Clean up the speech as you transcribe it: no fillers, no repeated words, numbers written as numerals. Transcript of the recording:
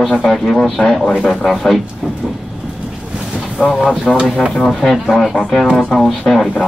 号車から9号車へお乗り換えください。ドアは自動で開きません。ドアや赤のボタンを押してお降りください。